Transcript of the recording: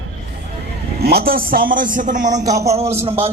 మత సామరస్యతను మనం కాపాడవలసిన బాధ్యత.